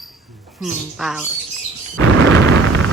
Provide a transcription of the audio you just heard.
പാവം.